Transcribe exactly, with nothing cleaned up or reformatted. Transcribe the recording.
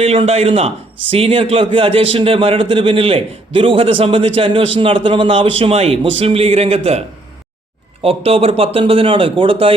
ഉണ്ടായിരുന്ന senior clerk അജേഷിന്റെ മരണത്തിന് പിന്നിലെ ദുരൂഹത സംബന്ധിച്ച് അന്വേഷണം നടത്തണമെന്ന ആവശ്യവുമായി മുസ്ലിം ലീഗ് രംഗത്ത്. ഒക്ടോബർ പത്തൊൻപതിനാണ് കൂടത്തായി.